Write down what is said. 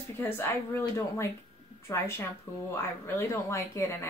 Because I really don't like dry shampoo. I really don't like it, and